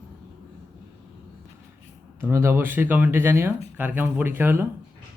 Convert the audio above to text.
তোমরা তো অবশ্যই কমেন্টে জানিও কার কেমন পরীক্ষা হলো।